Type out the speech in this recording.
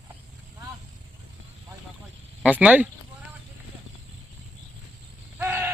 মাছ নাই?